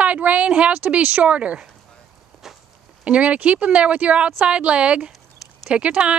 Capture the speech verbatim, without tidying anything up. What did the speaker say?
Rein has to be shorter. And you're gonna keep them there with your outside leg. Take your time.